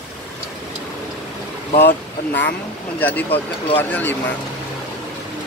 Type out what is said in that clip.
Baut 6 menjadi bautnya keluarnya 5.